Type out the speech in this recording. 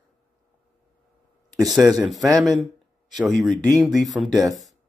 It says, in famine shall he redeem thee from death.